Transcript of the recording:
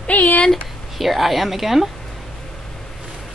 And here I am again.